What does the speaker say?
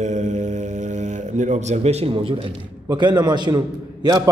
ال observation الموجود عندي، وكانما شنو؟ يا.